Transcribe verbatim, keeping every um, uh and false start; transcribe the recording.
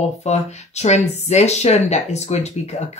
uh, transition that is going to be.